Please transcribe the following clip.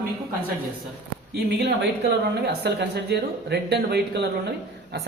మీకు కన్సిడర్ చేస్తారు. ఈ మిగిలిన వైట్ కలర్ ఉన్నవి అస్సలు కన్సిడర్ చేయరు. Red and white colour ఉన్నవి అసలు.